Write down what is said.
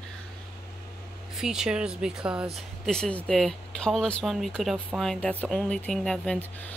Features, because this is the tallest one we could have find. That's the only thing that went.